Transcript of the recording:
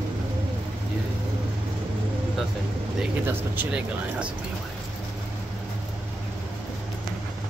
ये 10 है। देखिए 10 बच्चे लेकर आए हैं आसिफ भाई हमारे।